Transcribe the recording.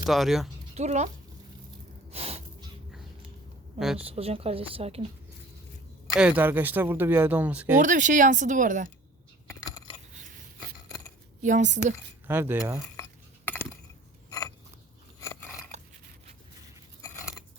Da arıyor. Dur lan. Evet. Solucan kardeş sakin. Evet arkadaşlar, burada bir yerde olması gerek. Orada bir şey yansıdı bu arada. Yansıdı. Nerede ya?